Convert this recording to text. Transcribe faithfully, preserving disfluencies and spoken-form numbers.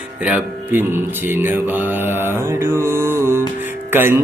రప్పించినవాడు.